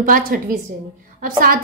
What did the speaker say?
अनुपात छठवीं श्रेणी। अब साथ।